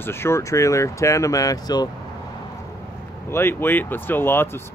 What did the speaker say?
It's a short trailer, tandem axle, lightweight, but still lots of